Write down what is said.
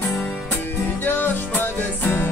Ты идешь в магазин.